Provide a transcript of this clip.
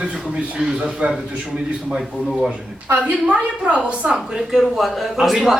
Цю комісію затвердити, що вони дійсно мають повноваження. А він має право сам керувати, А він користуватися.